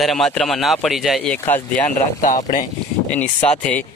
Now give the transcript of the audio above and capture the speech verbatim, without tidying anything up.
વધારે માત્રામાં ના પડી જાય એ ખાસ ધ્યાન રાખતા આપણે એની સાથે.